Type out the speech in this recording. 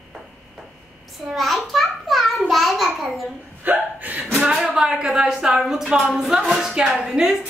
Seval Kaplan, gel bakalım. Merhaba arkadaşlar, mutfağımıza hoş geldiniz.